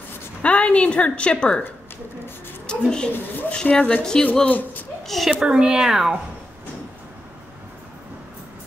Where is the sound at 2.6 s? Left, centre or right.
Centre.